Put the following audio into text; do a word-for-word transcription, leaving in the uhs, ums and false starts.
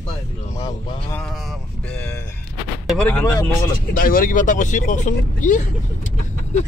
মাল বা ড্ৰাইভাৰে কিবা ড্ৰাইভাৰে কিবা এটা কৈছে, কওকচোন কি?